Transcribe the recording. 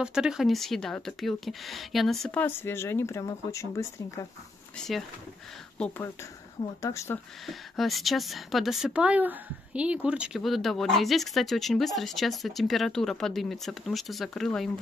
Во-вторых, они съедают опилки. Я насыпаю свежие, они прям их очень быстренько все лопают. Вот, так что сейчас подосыпаю, и курочки будут довольны. И здесь, кстати, очень быстро сейчас температура подымется, потому что закрыла им.